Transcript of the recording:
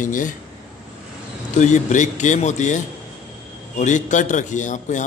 तो ये ब्रेक केम होती है और ये कट रखी है, आपको यहाँ।